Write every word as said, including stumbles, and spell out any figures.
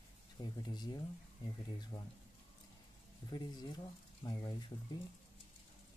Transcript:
So if it is zero, if it is one, if it is zero, my y should be.